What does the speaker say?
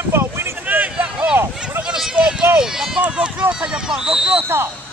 But we need to get in that half. We're not going to score goals. Japan, go closer, Japan, go closer.